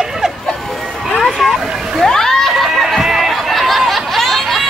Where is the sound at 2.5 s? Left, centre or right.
Centre.